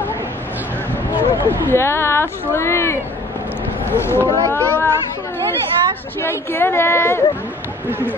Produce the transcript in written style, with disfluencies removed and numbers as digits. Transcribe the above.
Yeah, Ashley. Wow, Ashley. Get it, Ashley. Yeah, get it.